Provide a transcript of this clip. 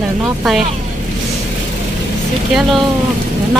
Nó phải xíu kia lô.